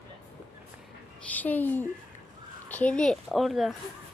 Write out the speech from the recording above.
Şey, kedi orada.